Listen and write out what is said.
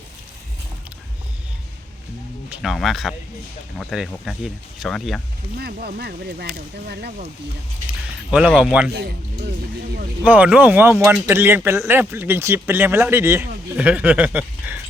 พี่น้องมากครับโอ้แต่ได้6 นาทีนะ2 นาทีอ่ะ มาบ่เอามาก็บ่ได้ว่าดอกแต่ว่าเราเว้าดีแล้ว โอ้เราบอกมวน เออ บ่นัวหัวมวนเป็นเรียงเป็นเล่เป็นคลิปเป็นเรียงไปแล้วได้ดี เว้าดี.